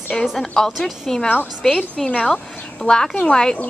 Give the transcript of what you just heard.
Is an altered female, spayed female, black and white.